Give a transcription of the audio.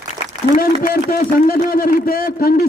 కులం పేరుతో సంఘటన జరిగితే.